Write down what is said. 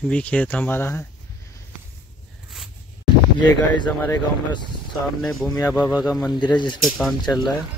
भी खेत हमारा है। ये गाइस हमारे गांव में सामने भूमिया बाबा का मंदिर है जिस पे काम चल रहा है।